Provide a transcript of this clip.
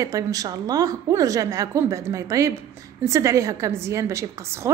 يطيب ان شاء الله ونرجع معكم بعد ما يطيب. نسد عليه هكا مزيان باش يبقى سخون.